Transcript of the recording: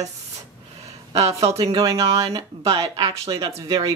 Felting going on, but actually that's very,